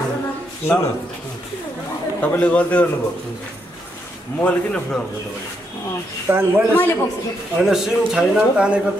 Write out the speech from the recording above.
सुन्नु, तपाईँले गल्ती गर्नुभयो। मोबाइल किन फुटाउनु तपाईँले? मैले होइन, सिम छैन तानेको।